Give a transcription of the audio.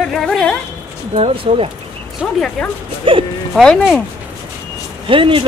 Driver है? Driver सो गया। सो गया क्या? है नहीं, है नहीं।